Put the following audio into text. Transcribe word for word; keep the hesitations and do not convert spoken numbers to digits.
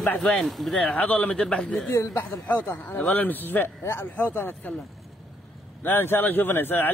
بحث وين؟ الحوطه ولا مدير بحث؟ مدير البحث الحوطه أنا. ولا المستشفى؟ لا الحوطه أنا اتكلم. لا ان شاء الله يشوفنا.